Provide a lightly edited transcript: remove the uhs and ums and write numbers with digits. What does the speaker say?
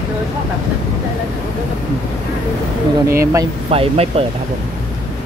ตรงนี้ไม่ไฟไม่เปิดนะครับผม